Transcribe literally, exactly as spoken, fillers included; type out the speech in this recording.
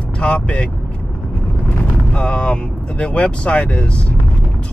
Topic. Um, the website is.